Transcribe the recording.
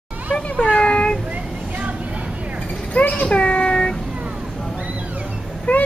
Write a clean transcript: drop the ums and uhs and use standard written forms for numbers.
Pretty bird. Pretty bird.